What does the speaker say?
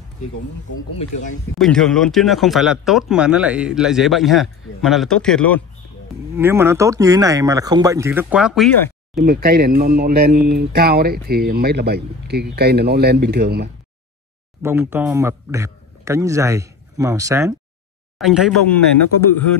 Thì cũng bình thường anh. Bình thường luôn chứ nó không phải là tốt mà nó lại dễ bệnh ha. Mà là tốt thiệt luôn. Nếu mà nó tốt như thế này mà là không bệnh thì nó quá quý rồi. Nhưng mà cây này nó lên cao đấy thì mới là bệnh. Cái cây này nó lên bình thường mà. Bông to mập đẹp, cánh dày, màu sáng. Anh thấy bông này nó có bự hơn.